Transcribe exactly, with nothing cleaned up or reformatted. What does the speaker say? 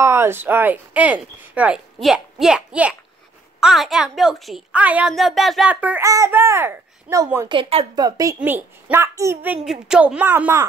Alright, in. Right, yeah, yeah, yeah. I am Yoshi. I am the best rapper ever. No one can ever beat me. Not even your mama.